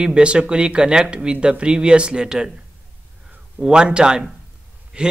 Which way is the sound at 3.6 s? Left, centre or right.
Centre.